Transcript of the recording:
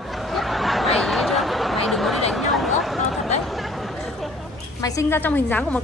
Mày nghe chưa? Mày đừng có đi đánh nhau nữa, tao thật đấy. Mày sinh ra trong hình dáng của một.